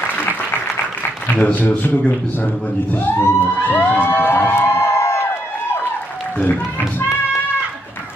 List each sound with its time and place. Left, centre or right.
1.4 s a man's voice: left
3.2 s a sound: left
3.6 s crowd: left
6.3 s speech: left